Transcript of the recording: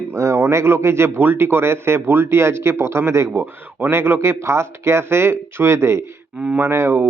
অনেক লোকে যে ভুলটি করে সে ভুলটি আজকে প্রথমে দেখব। অনেক লোকে ফার্স্ট ক্যাশে ছুঁয়ে দেয়, মানে।